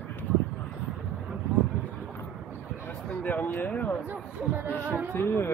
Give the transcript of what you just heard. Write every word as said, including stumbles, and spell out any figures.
La semaine dernière, j'étais.